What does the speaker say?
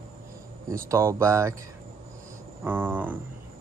Install back.